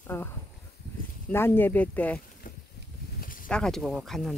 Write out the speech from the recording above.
낮 예배 때 따가지고 갔는데.